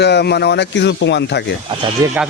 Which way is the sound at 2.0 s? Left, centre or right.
Centre.